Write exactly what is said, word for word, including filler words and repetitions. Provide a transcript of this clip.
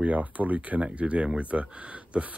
We are fully connected in with the, the